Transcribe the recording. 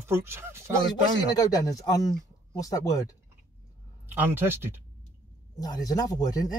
Fruit salad donut. What's it going to go down as? What's that word? Untested. No, there's another word, isn't there?